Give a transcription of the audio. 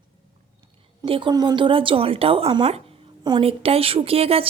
দেখুন বন্ধুরা, জলটাও আমার অনেকটাই শুকিয়ে গেছে।